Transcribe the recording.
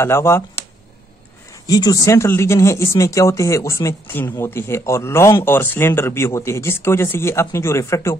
अलावा ये जो सेंट्रल रीजन है इसमें क्या होते हैं, उसमें थिन होती है और लॉन्ग और स्लेंडर भी होती है, जिसकी वजह से ये अपनी जो रिफ्रैक्टिव।